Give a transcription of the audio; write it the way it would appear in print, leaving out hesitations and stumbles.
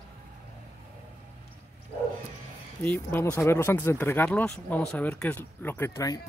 Y vamos a verlos antes de entregarlos. Vamos a ver qué es lo que traen.